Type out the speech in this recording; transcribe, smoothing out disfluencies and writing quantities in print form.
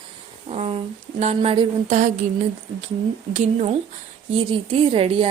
ನಾನು ಮಾಡಿರುವಂತಹ ಗಿಣ್ಣು ಈ ರೀತಿ ರೆಡಿ.